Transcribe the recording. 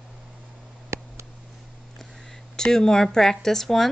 Two more practice ones.